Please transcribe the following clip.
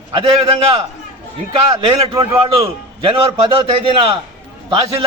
అదేవిధంగా ఇంకా లేనటువంటి వాళ్ళు జనవరి 10వ తేదీన తహసీల్దార్.